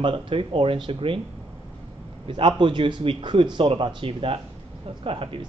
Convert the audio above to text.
That too, orange to green. With apple juice, we could sort of achieve that. So I was quite happy with.